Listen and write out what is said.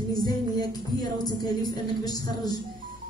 ميزانية كبيرة وتكاليف انك باش تخرج.